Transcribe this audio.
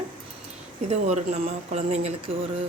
இது ஒரு நம்ம குழந்தைங்களுக்கு ஒரு.